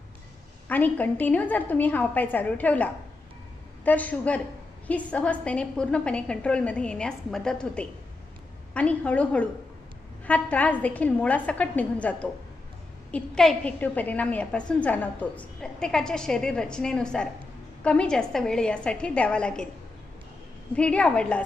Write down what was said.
आणि कंटिन्यू जर तुम्ही हा उपाय चालू ठेवला तर शुगर ही सहजतेने पूर्णपणे कंट्रोलमध्ये येण्यास मदत होते आणि हळूहळू हा त्रास देखील मुळासकट निघून जातो. इतका इफेक्टिव्ह परिणाम यापासून जाणवतोच. प्रत्येकाच्या शरीर रचनेनुसार कमी जास्त वेळ यासाठी द्यावा लागेल. व्हिडिओ आवडला.